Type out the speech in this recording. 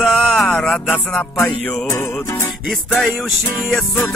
Радостно поют, и встающие с утра.